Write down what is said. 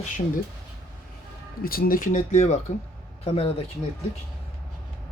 Şimdi içindeki netliğe bakın. Kameradaki netlik.